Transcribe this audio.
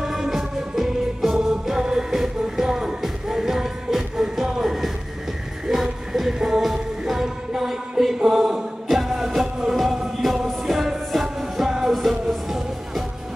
Night people go, people go, the night people go. Night people, night, night people. Gather up your skirts and trousers.